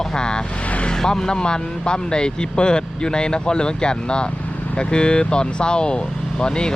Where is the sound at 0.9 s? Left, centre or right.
Centre.